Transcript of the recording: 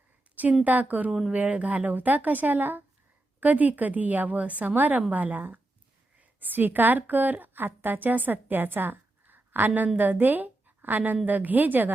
चिंता करून वेळ घालवता कशाला? कधी कधी यावं समारंभाला. स्वीकार कर आत्ताच्या सत्याचा, आनंद दे, आनंद घे जगा.